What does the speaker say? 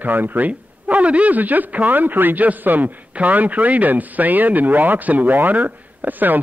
Concrete. All it is is just concrete, just some concrete and sand and rocks and water. That sounds